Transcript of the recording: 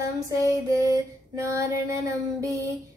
செய்து நாரண நம்பி.